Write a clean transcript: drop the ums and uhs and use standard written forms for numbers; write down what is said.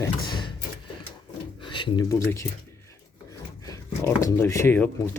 Evet. Şimdi buradaki hortumda bir şey yok.